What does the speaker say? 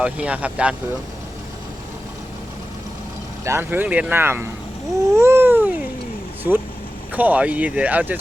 เอาเฮียครับจานเฟือง จานเฟืองเรียนน้ำอู้ยสุดข้ออีดีแต่เอาจะ